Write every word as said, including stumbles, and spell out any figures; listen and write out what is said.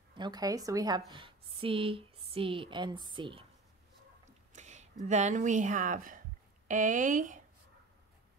Okay, so we have C, C, and C. Then we have A,